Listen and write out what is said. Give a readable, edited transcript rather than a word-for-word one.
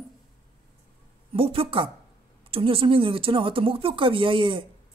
목표값, 좀 전에 설명드린 것처럼 어떤 목표값 이하의.